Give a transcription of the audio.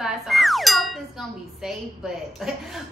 So I don't know if it's gonna be safe, but.